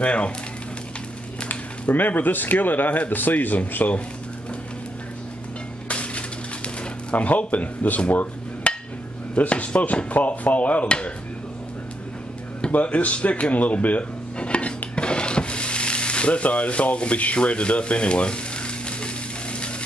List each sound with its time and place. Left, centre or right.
0.0 s speech: left
1.5 s speech: left
5.9 s a sound: left
8.1 s dishes: left
9.3 s speech: left
12.7 s speech: left
15.0 s a sound: left